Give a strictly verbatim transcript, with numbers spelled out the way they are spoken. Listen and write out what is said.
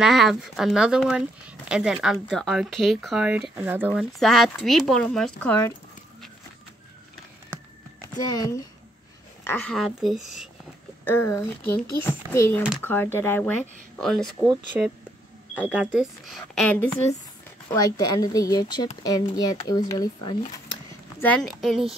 I have another one, and then on the arcade card, another one. So I have three Bruno Mars card. Then I have this uh, Yankee Stadium card that I went on a school trip. I got this, and this was like the end of the year trip, and yet it was really fun. Then in